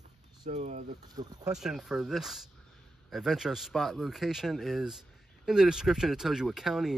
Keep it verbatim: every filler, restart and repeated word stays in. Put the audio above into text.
So uh, the, the question for this adventure spot location is, in the description it tells you what county.